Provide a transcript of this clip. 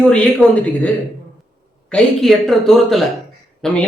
ஒரு இயக்கம் வந்துட்டு இருக்குது. கைக்கு எட்டுற தூரத்தில் நம்ம.